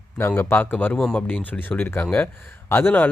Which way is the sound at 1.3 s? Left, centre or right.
Left.